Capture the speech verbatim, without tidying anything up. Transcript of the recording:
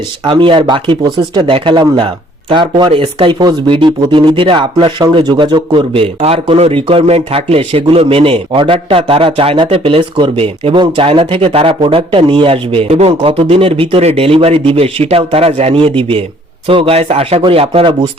আমি আর বাকি প্রসেসটা দেখালাম না। তারপর স্কাইফোর্স বিডি প্রতিনিধিরা আপনার সঙ্গে যোগাযোগ করবে, আর কোনো রিকোয়ারমেন্ট থাকলে সেগুলো মেনে অর্ডারটা তারা চায়নাতে প্লেস করবে এবং চায়না থেকে তারা প্রোডাক্টটা নিয়ে আসবে এবং কতদিনের ভিতরে ডেলিভারি দিবে সেটাও তারা জানিয়ে দিবে। সো গাইস, আশা করি আপনারা বুঝতে।